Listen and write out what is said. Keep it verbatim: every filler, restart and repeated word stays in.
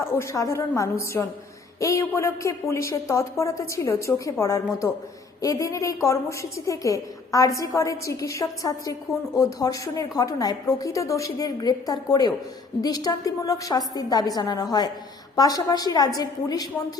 ও সাধারণ মানুষজন। এই উপলক্ষে পুলিশের তৎপরতা ছিল চোখে পড়ার মতো। এদিনের এই কর্মসূচি থেকে আরজি করে চিকিৎসক ছাত্রী খুন ও ধর্ষণের ঘটনায় প্রকৃত দোষীদের গ্রেপ্তার করেও দৃষ্টান্তমূলক শাস্তির দাবি জানানো হয়। পাশাপাশি রাজ্যের পুলিশ মন্ত্রী।